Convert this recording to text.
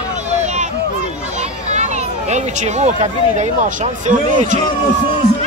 Elvić je vuo kad vidi da ima šanse, on neće.